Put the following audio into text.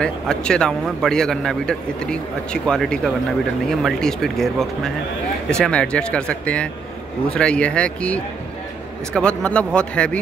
अच्छे दामों में बढ़िया गन्ना वीडर, इतनी अच्छी क्वालिटी का गन्ना वीडर नहीं है, multi speed gear box में है, इसे हम एडजस्ट कर सकते हैं। दूसरा यह है कि इसका बहुत हैवी।